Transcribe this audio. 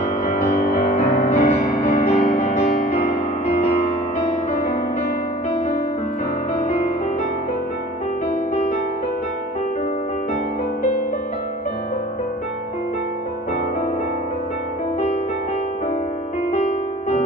(no speech)